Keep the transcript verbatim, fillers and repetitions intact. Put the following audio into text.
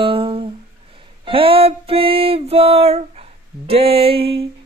Happy birthday.